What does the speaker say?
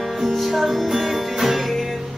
ฉันได้ดี